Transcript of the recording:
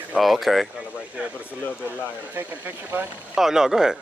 Oh, okay. Color right there, but it's a little bit lighter. Taking a picture, bud? Oh, no, go ahead.